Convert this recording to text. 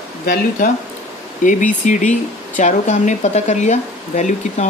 Value था ABCD चारों का हमने पता कर लिया वैल्यू कितना।